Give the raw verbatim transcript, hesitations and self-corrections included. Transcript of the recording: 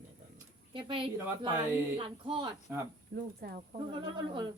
แกไป พี่นวัดไป หลานหลานคลอด นะครับ ลูกสาวคลอด ลูกลูกลูกลูก